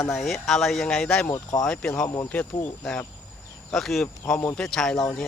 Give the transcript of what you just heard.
ไหนอะไรยังไงได้หมดขอให้เป็นฮอร์โมนเพศผู้นะครับ ก็คือฮอร์โมนเพศชายเราเนี่